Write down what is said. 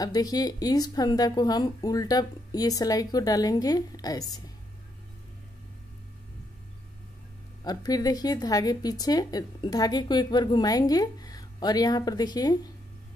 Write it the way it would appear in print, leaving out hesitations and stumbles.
अब देखिए इस फंदा को हम उल्टा ये सिलाई को डालेंगे ऐसे, और फिर देखिए धागे पीछे, धागे को एक बार घुमाएंगे और यहाँ पर देखिए।